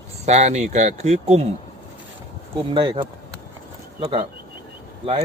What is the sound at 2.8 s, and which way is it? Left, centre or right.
Speech, right.